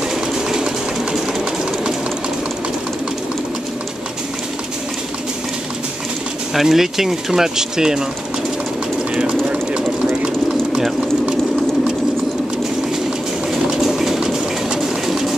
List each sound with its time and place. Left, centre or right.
0.1 s train: centre
6.5 s speech: centre
9.1 s a sound: right
13.5 s bird: centre